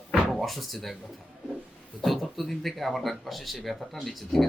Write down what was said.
খুব অস্বস্তিদায়ক ব্যথা। তো চতুর্থ দিন থেকে আমার ডান পাশে সেই ব্যথাটা নিচের দিকে।